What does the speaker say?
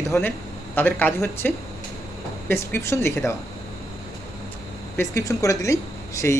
ধরনের তাদের কাজ হচ্ছে প্রেসক্রিপশন লিখে দেওয়া। প্রেসক্রিপশন করে দিলেই সেই।